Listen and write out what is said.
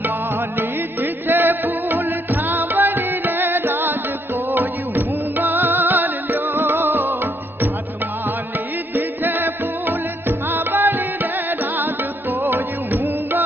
લીધી છે ફૂલ છાવડી રે રાજ કોઈ હુમર લ્યો. હાથમાં લીધી છે ફૂલ છાબડી રે રાજ કોઈ.